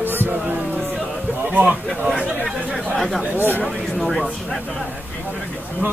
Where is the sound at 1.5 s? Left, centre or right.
Right.